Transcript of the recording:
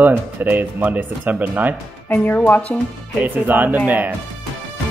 And today is Monday, September 9th. And you're watching PACES on Demand.